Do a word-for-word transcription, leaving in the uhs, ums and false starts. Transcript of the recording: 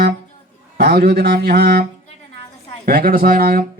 Nagajyothi నామ్యః Venkata Sai Nagam.